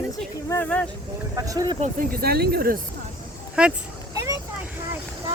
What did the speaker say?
Çekeyim, ver ver. Bak şöyle yapalım, senin güzelliğin görünsün. Hadi. Evet arkadaşlar.